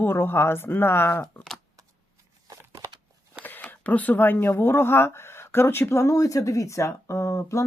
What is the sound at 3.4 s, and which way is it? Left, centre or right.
Speech, left.